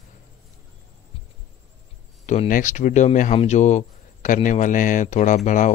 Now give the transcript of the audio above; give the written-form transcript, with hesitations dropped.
तो next video में हम जो करने वाले हैं थोड़ा बड़ा।